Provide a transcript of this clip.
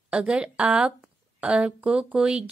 अगर आपको कोई।